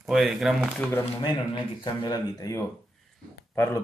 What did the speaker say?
Poi grammo più, grammo meno non è che cambia la vita. Io parlo.